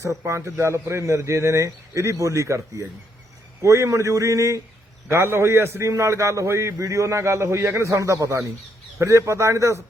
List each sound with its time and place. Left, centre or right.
0.0 s a man's voice: right
5.0 s a man's voice: right